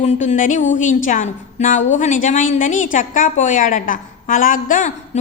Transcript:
ఉంటుందని ఊహించాను. నా ఊహ నిజమైందని చక్కాపోయాడట. అలాగ్గా.